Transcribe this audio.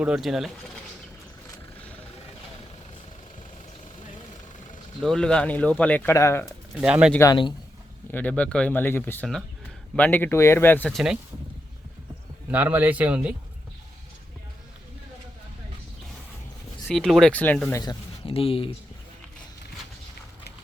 కూడా ఒరిజినలే. డోర్లు కానీ లోపల ఎక్కడ డ్యామేజ్ కానీ 71 మళ్ళీ చూపిస్తున్నా. బండికి 2 ఎయిర్ బ్యాగ్స్ వచ్చినాయి. నార్మల్ ఏసీ ఉంది. సీట్లు కూడా ఎక్సలెంట్ ఉన్నాయి సార్. ఇది.